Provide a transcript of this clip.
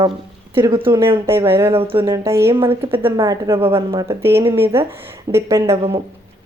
తిరుగుతూనే ఉంటాయి, వైరల్ అవుతూనే ఉంటాయి. ఏం మనకి పెద్ద మ్యాటర్ అవ్వవు అనమాట, దేని మీద డిపెండ్ అవ్వము.